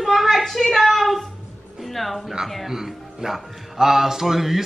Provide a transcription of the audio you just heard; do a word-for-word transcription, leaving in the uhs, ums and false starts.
More hot Cheetos. No, we nah, can't. Mm, nah. Uh, store review.